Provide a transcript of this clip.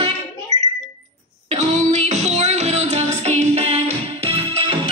Only four little ducks came back.